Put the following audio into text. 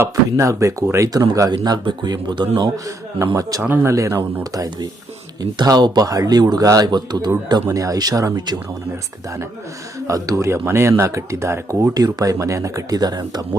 Win ಆಗಬೇಕು, ರೈತನ ಮಗ ವಿನ್ ಆಗಬೇಕು ಎಂಬುದನ್ನು ನಮ್ಮ ಚಾನಲ್ನಲ್ಲೇ ನಾವು ನೋಡ್ತಾ ಇದ್ವಿ. ಇಂತಹ ಒಬ್ಬ ಹಳ್ಳಿ ಹುಡುಗ ಇವತ್ತು ದೊಡ್ಡ ಮನೆಯ ಐಷಾರಾಮಿ ಜೀವನವನ್ನು ನಡೆಸ್ತಿದ್ದಾನೆ. ಅದ್ದೂರಿಯ ಮನೆಯನ್ನ ಕಟ್ಟಿದ್ದಾರೆ, ಕೋಟಿ ರೂಪಾಯಿ ಮನೆಯನ್ನ ಕಟ್ಟಿದ್ದಾರೆ ಅಂತ.